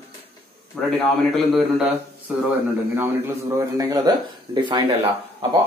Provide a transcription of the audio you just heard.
ഇവിടെ ഡിനോമിനേറ്ററിൽ എന്ത് വരുന്നുണ്ട്? സീറോ വരുന്നുണ്ട്. ഡിനോമിനേറ്ററിൽ സീറോ വരുന്നുണ്ടെങ്കിൽ അത് ഡിഫൈൻഡ് അല്ല. അപ്പൊ